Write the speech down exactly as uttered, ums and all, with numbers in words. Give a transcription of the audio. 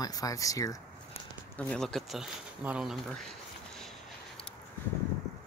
Point five SEER. Let me look at the model number.